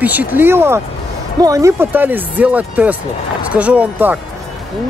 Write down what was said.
Впечатлило. Ну, они пытались сделать Теслу, скажу вам так.